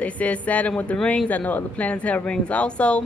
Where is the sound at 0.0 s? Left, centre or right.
Centre.